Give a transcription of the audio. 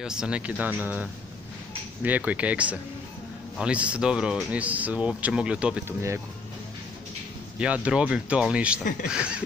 Jeo sam neki dan mlijeko i kekse, ali nisu se uopće mogli utopiti u mlijeku. Ja drobim to, ali ništa.